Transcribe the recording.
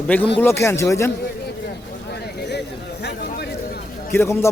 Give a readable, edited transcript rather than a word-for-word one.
বেগুনগুলো কে আনছে ভাইজান? কিরকম দাম?